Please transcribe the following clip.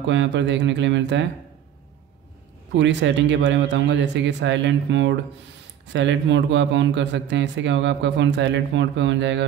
आपको यहाँ पर देखने के लिए मिलता है। पूरी सेटिंग के बारे में बताऊंगा, जैसे कि साइलेंट मोड को आप ऑन कर सकते हैं। इससे क्या होगा, आपका phone silent mode पे ऑन जाएगा।